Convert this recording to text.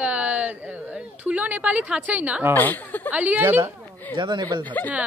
ठुलो नेपाली थाहा छैन, अलिअलि। ज्यादा नेपाली थाहा छ।